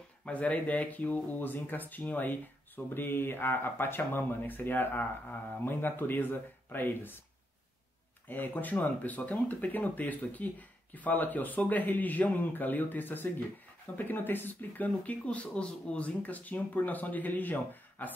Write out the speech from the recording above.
Mas era a ideia que os incas tinham aí sobre a Pachamama, né, que seria a mãe natureza para eles. Continuando, pessoal, tem um pequeno texto aqui que fala aqui, ó, sobre a religião inca, leia o texto a seguir. Então, um pequeno texto explicando o que os incas tinham por noção de religião.